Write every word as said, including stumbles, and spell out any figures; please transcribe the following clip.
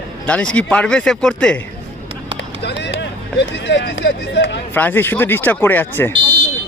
দানিশ কি পারবে সেভ করতে? ফ্রান্সিস শুধু ডিস্টার্ব করে যাচ্ছে।